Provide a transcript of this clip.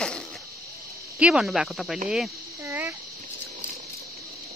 के भन्नुभएको तपाईँले?